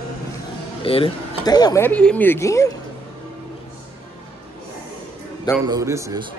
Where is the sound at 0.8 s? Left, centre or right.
Centre.